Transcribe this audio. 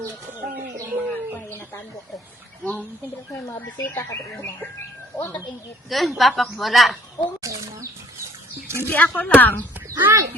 Yung mga kuan ginatago ko. Hindi ko may mga bisita ka doon mo. O kat ingit. Doon, papa, wala. Oh, na. Hindi ako lang. Ay!